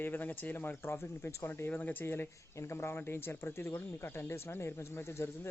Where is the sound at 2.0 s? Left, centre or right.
Left.